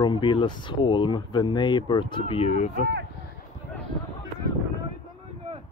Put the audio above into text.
From Billesholm, the neighbor to Bjuv.